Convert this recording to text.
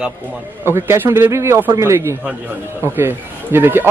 आपको माल। Okay, cash on delivery भी offer मिलेगी। हाँ जी, हाँ जी सर। ओके, ये देखिए।